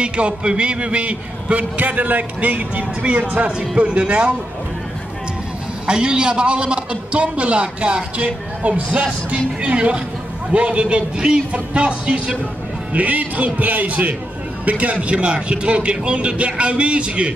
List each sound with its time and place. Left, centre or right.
0.0 s a man's voice: right
5.9 s a man's voice: centre